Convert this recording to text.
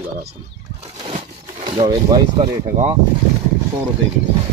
जावेद भाई इसका रेट है 100 रुपये किलो।